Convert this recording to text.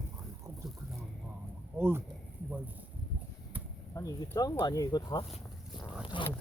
컴퓨터 그냥 어휴, 이거. 아니, 이게 작은 거 아니에요, 이거 다? 아, 작은.